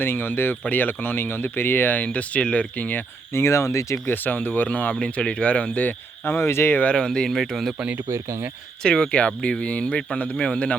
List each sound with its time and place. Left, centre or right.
0.0 s speech: left
0.6 s speech: left
2.1 s speech: left
3.3 s speech: left
4.0 s speech: left
4.9 s speech: centre
6.2 s speech: left
6.9 s speech: centre
7.3 s speech: centre
8.1 s speech: right
8.8 s speech: left